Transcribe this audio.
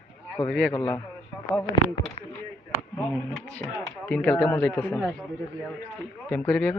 কবে বিয়ে করলা? কবে বিয়ে করছি? আচ্ছা, দিনকাল কেমন যাইতেছে? 3 মাস ধরে বিয়ে করছি। প্রেম করে বিয়ে?